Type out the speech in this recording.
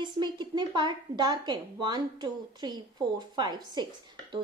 इसमें कितने part dark है? 1 2 3 4 5 6। तो